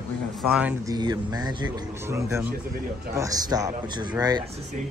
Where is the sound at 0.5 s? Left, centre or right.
Centre.